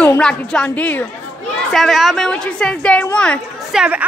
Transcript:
Like a John Deere. Seven, I've been with you since day one. Seven.